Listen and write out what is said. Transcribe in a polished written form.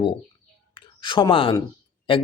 সমান।